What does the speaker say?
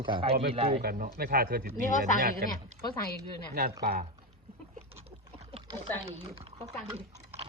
พอไม่คู่กันเนาะไม่ค่าเธอติดตี นี่เขาสั่ง กันญาติกัน อีกเนี่ยเขาสั่งอีกอยู่เนี่ย ญาติป่า สั่งอีก เขาสั่งอีก